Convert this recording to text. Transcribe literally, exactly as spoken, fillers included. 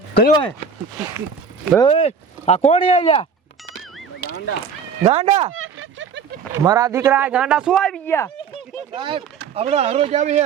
કયો હે? એ આ કોણ હે લ્યા? ગાંડા. મારા દીકરા, આ ગાંડા શું આવી ગયા? સાહેબ, આપણા હરોજ આવી.